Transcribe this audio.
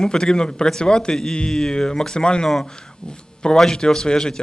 Тому потрібно працювати і максимально впроваджувати його в своє життя.